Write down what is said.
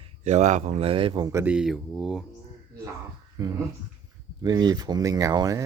อย่าว่าผมเลย ผมก็ดีอยู่ เหรอ ไม่มีผมในเหงานะ